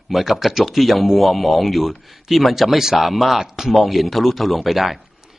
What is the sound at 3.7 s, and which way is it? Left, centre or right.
A man's voice, centre.